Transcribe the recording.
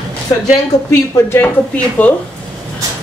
So gentle people, gentle people.